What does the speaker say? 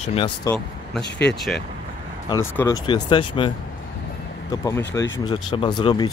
Miasto na świecie. Ale skoro już tu jesteśmy, to pomyśleliśmy, że trzeba zrobić.